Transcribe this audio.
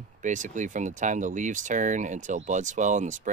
Basically from the time the leaves turn until bud swell in the spring.